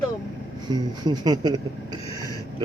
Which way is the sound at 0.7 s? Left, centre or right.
Centre.